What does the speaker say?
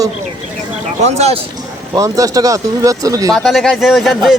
50। 50 টাকা। তুমি বেচছো নাকি? পাতালে খাইছে ওই।